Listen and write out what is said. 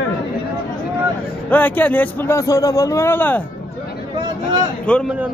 Aka, nechi puldan savdo bo'ldi mana ular? 4 million.